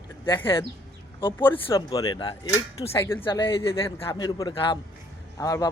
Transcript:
দেখেন ও পরিশ্রম করে না, একটু সাইকেল চালায়, এই যে দেখেন ঘামের উপরে ঘাম। আমার বাবা।